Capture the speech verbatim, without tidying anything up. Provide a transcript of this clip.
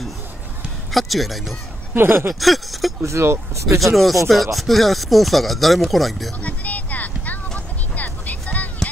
ハッチがいないの。うちのスペシャルスポンサーが。スペシャルスポンサーが誰も来ないんだよ。カズレーザーさん。